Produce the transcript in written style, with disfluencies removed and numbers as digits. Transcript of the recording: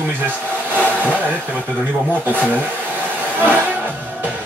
Mõned ettevõtted on juba muutnud selle.